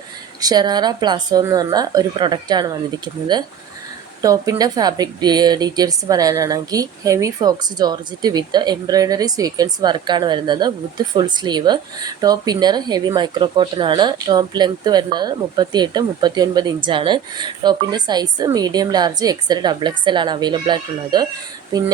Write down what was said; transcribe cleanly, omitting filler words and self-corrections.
Sharara palazzo എന്ന് പറഞ്ഞ ഒരു പ്രൊഡക്റ്റാണ് വന്നിരിക്കുന്നത്. ടോപ്പിന്റെ ഫാബ്രിക് ഡീറ്റെയിൽസ് പറയാനാണെങ്കിൽ heavy faux georgette with embroidery sequins വർക്കാണ് വരുന്നത്, with full sleeve. Top inner heavy micro cotton ആണ്. ടോപ്പ് ലെങ്ത്ത് വരുന്നത് 38-39 ഇഞ്ചാണ്. ടോപ്പിന്റെ size medium, large, XL, XXL ആണ് അവൈലബിൾ ആയിട്ടുള്ളത്. പിന്നെ.